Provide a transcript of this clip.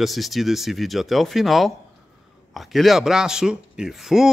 Assistido esse vídeo até o final. Aquele abraço e fui!